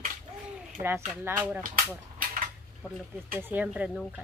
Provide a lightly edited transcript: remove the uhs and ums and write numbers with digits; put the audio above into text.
Gracias, Laura, por lo que usted siempre nunca.